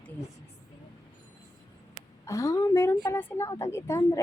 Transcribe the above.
Ah, meron pala sila o tag 800.